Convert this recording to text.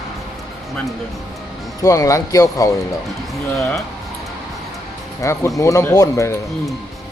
มันเลย ช่วงหลังเกี่ยวเข่านี่แหละ เหรอ หาขุดหนูน้ำพ่นไปเลย อืม